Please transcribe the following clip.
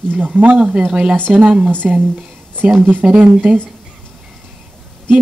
Y los modos de relacionarnos sean diferentes.